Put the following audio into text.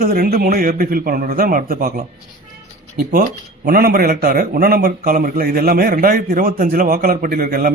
2, 3 எப்படி ஃபில் பண்ணணுன்றதை நம்ம அடுத்து பார்க்கலாம். இப்போ 1ஆம் நம்பர் எலக்டாரு, 1ஆம் நம்பர் காலம் இருக்குல்ல, இது எல்லாமே 2025 வாக்காளர் பட்டியல் இருக்க எல்லாமே.